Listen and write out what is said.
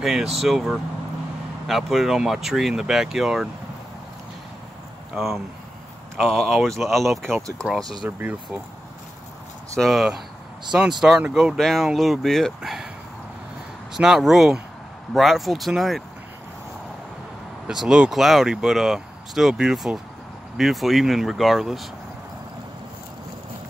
Painted silver. And I put it on my tree in the backyard. I love Celtic crosses. They're beautiful. So sun's starting to go down a little bit. It's not real brightful tonight. It's a little cloudy, but still a beautiful, beautiful evening regardless.